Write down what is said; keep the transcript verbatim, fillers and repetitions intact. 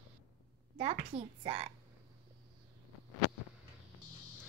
The pizza.